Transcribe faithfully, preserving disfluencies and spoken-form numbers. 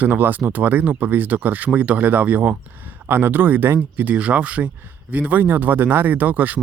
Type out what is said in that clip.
На власну тварину, повіз до корчми й доглядав його. А на другий день, від'їжджавши, він вийняв два динарії і дав.